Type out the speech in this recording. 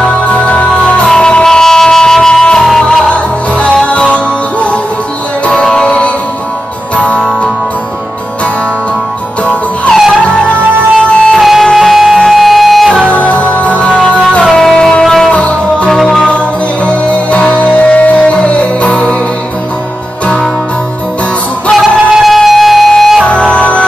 And lately,